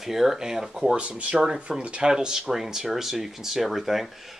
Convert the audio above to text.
Here, and of course I'm starting from the title screens here so you can see everything.